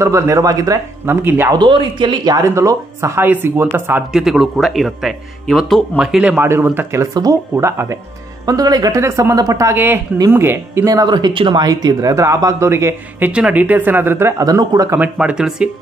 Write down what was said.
ಸಂದರ್ಭದಲ್ಲಿ ನೆರವಾಗಿದ್ರೆ ನಮ್ಗೆ ಇನ್ಯಾವುದೋ ರೀತಿಯಲ್ಲಿ ಯಾರಿಂದಲೋ ಸಹಾಯ ಸಿಗುವಂಥ ಸಾಧ್ಯತೆಗಳು ಕೂಡ ಇರುತ್ತೆ. ಇವತ್ತು ಮಹಿಳೆ ಮಾಡಿರುವಂಥ ಕೆಲಸವೂ ಕೂಡ ಅದೇ. ಒಂದು ವೇಳೆ ಘಟನೆಗೆ ಸಂಬಂಧಪಟ್ಟ ಹಾಗೆ ನಿಮಗೆ ಇನ್ನೇನಾದರೂ ಹೆಚ್ಚಿನ ಮಾಹಿತಿ ಇದ್ದರೆ, ಅದರ ಆ ಭಾಗದವರಿಗೆ ಹೆಚ್ಚಿನ ಡೀಟೇಲ್ಸ್ ಏನಾದರೂ ಇದ್ದರೆ ಅದನ್ನು ಕೂಡ ಕಮೆಂಟ್ ಮಾಡಿ ತಿಳಿಸಿ.